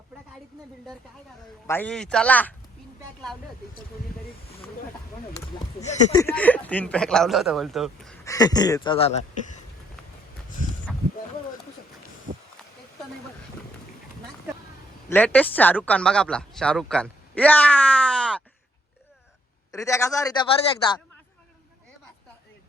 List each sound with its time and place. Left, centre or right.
1.6 s speech: centre
5.8 s speech: left
6.1 s speech: centre
10.9 s a sound: centre
12.3 s a sound: right
15.1 s speech: centre
19.7 s a man's voice: centre